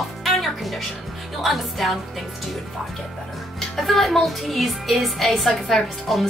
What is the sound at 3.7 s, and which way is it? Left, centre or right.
A woman's voice, centre.